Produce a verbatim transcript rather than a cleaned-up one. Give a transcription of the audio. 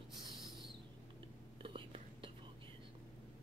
Wait for it to focus.